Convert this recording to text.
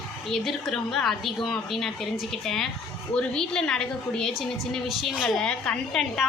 எதிர்க்கிறவங்க அதிகம் அப்படின்னு நான் தெரிஞ்சுக்கிட்டேன். ஒரு வீட்டில் நடக்கக்கூடிய சின்ன சின்ன விஷயங்களை கண்டென்ட்டாக.